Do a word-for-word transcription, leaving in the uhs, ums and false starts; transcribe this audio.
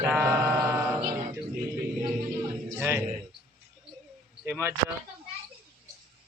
જય. તેમજ.